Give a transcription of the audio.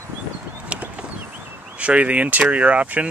Show you the interior options.